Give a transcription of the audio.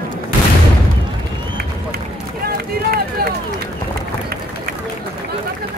Grandi Rosa!